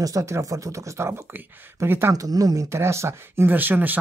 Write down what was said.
Non sto a tirare fuori tutta questa roba qui, perché tanto non mi interessa in versione.